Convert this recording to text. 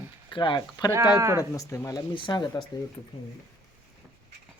काय फरक काय पडत नसतंय मला, मी सांगत असतो युट्यूब फॅमिली.